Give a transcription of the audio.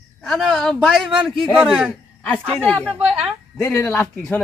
আনা ভাই মান কি করে? আজকে দেরি হলে লাভ কি? শোনেন।